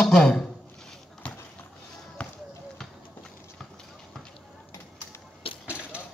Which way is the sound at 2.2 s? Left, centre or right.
Left.